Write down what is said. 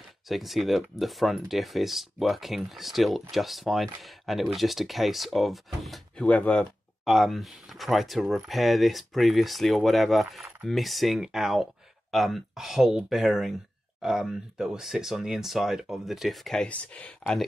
So you can see the front diff is working still just fine, and it was just a case of whoever tried to repair this previously or whatever, missing out a whole bearing that sits on the inside of the diff case, and